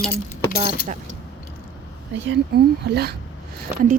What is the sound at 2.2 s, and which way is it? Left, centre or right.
Speech, right.